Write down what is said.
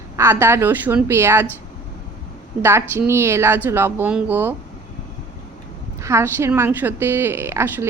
আদা, রসুন, পেঁয়াজ, দারচিনি, এলাচ, লবঙ্গ। হাঁসের মাংসতে আসলে।